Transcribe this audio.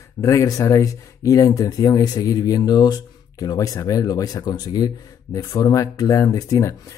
regresarais y la intención es seguir viéndoos, que lo vais a ver, lo vais a conseguir de forma clandestina.